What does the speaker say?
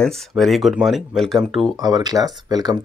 Friends, very good morning. Welcome to our class. Welcome.